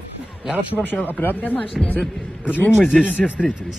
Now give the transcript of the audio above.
Я хочу вообще опрятно. Домашняя. Почему мы здесь все встретились?